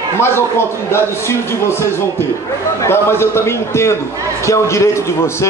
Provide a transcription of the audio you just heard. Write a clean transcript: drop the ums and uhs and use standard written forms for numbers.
Mais oportunidade os filhos de vocês vão ter. Tá? Mas eu também entendo que é um direito de vocês.